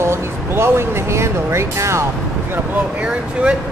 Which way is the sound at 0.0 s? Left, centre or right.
Right.